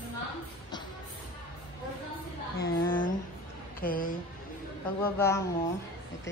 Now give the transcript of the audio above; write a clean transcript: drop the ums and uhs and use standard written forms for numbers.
Yan. Okay. Pagbaba mo, ito.